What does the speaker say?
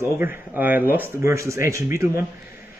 Over. I lost versus AncientBeetlemon.